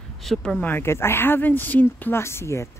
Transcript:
Supermarket. I haven't seen Plus yet.